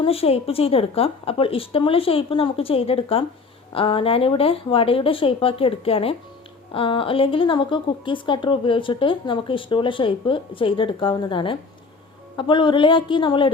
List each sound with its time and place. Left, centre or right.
0.0 s speech: left